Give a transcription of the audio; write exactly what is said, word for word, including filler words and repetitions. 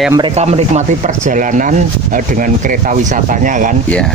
Ya, mereka menikmati perjalanan eh, dengan kereta wisatanya kan. Ya.